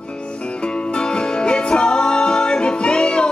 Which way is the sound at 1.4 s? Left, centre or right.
Centre.